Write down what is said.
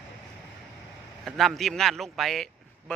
นำทีมงานลงไป